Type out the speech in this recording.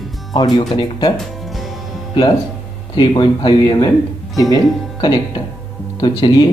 audio connector plus 3.5 mm female connector. तो चलिए।